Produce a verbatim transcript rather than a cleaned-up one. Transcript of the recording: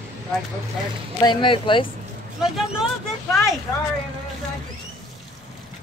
Lee, move, please. Lee, don't move this way. Sorry, I'm.